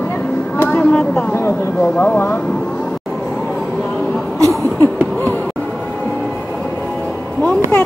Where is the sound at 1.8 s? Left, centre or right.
Left.